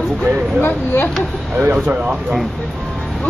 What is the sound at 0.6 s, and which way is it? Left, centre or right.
Speech, left.